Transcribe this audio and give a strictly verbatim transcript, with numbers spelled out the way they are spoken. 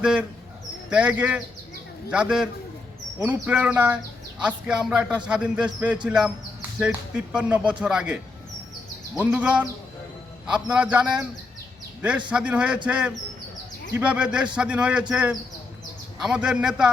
যাদের ত্যাগে, যাদের অনুপ্রেরণায় আজকে আমরা একটা স্বাধীন দেশ পেয়েছিলাম সেই তিপ্পান্ন বছর আগে। বন্ধুগণ, আপনারা জানেন দেশ স্বাধীন হয়েছে, কিভাবে দেশ স্বাধীন হয়েছে। আমাদের নেতা।